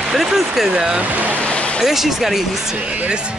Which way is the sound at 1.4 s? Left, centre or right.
Left.